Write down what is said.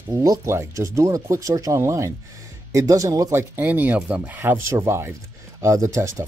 Look like, just doing a quick search online, it doesn't look like any of them have survived the test of